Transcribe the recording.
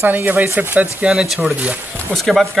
नहीं कि भाई सिर्फ टच किया ने छोड़ दिया। उसके बाद।